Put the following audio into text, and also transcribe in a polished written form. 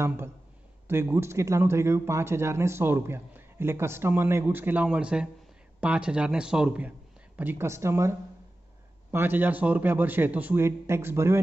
Example, તો એ goods કેટલાનું થઈ ગયું? 5100 રૂપિયા. એટલે કસ્ટમરને ગુડ્સ કેટલામાં મળશે? 5100 રૂપિયા. પછી કસ્ટમર 5100 રૂપિયા ભરશે તો શું એ ટેક્સ ભર્યો?